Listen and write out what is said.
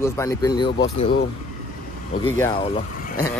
पानी पेल्ने हो, बस्ने हो, हो कि क्या हो ल।